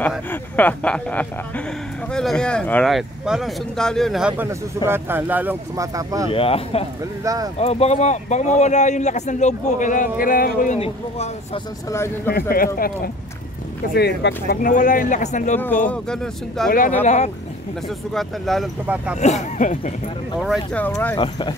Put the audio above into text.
Okay lang yan. Alright. Parang sundalo yun, habang nasusugatan, lalong tumatapang. Yeah. Ganun lang. Oh, baka mawala yung lakas ng loob ko. Kailangan ko yun eh. Huwag mo kang sasansalain yung lakas ng loob mo. Kasi pag nawala yung lakas ng loob ko, Oo, ganun sundalo. Wala na lahat. Nasusugatan, lalong tumatapang. Alright, yeah, alright.